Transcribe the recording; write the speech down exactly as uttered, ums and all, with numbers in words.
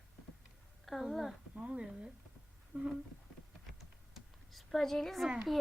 Allah. Ne oluyor be? Spaceli zıplıyor.